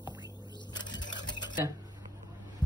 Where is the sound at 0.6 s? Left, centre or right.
Centre.